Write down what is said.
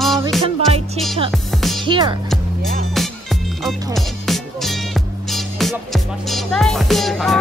We can buy ticket here. Okay. Thank you.